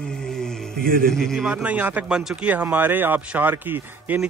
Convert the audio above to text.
ये देखो दीवार ना यहाँ तक बन चुकी है हमारे आबशार की। ये।